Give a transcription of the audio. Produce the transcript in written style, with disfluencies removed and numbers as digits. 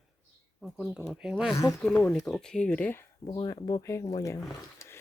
บางคนก็ว่าแพงมาก6 ยูโรนี่ก็โอเคอยู่เด้บ่แพงบ่หยัง.